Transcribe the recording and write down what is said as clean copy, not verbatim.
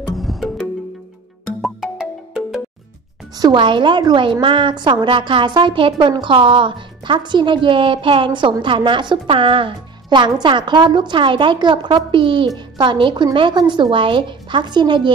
สวยและรวยมากส่องราคาสร้อยเพชรบนคอ พัคชินฮเยแพงสมฐานะซุปตา หลังจากคลอดลูกชายได้เกือบครบปี ตอนนี้คุณแม่คนสวย พัคชินฮเย